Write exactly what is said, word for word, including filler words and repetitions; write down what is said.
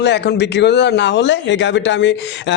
এখন বিক্রি করে দেবো, আর না হলে এই গাভীটা আমি।